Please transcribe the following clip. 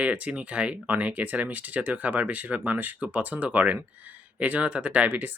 চিনি খায় অনেক। এছাড়া মিষ্টি জাতীয় খাবার বেশিরভাগ মানুষই খুব পছন্দ করেন। এজন্য তাদের ডায়াবেটিস।